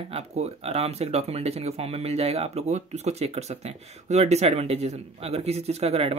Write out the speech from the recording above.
आपको आराम से एक डॉक्यूमेंटेशन के फॉर्म में मिल जाएगा, आप लोग उसको चेक कर सकते हैं। उसके बाद डिसएडवांटेजेस, अगर किसी चीज़ का अगर।